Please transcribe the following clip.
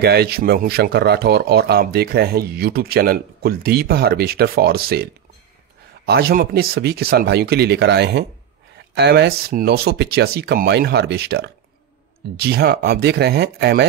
Guys, मैं हूं शंकर राठौर और आप देख रहे हैं YouTube channel Kuldeep harvester for sale. आज हम अपने सभी किसान भाइयों के लिए लेकर आए हैं MS 985 combine harvester. जी हां, आप देख रहे हैं MS।